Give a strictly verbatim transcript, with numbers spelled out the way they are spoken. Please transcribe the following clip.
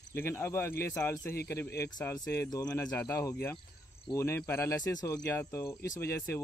लेकिन अब अगले साल से ही करीब एक साल से दो महीना ज़्यादा हो गया, वो उन्हें पैरालिसिस हो गया, तो इस वजह से।